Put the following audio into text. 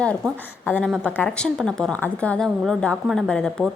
இருக்கும். அதை நம்ம இப்போ கரெக்ஷன் பண்ண போகிறோம். அதுக்காக தான் உங்களோட டாக்குமெண்ட் நம்பர் இதை போட்டு.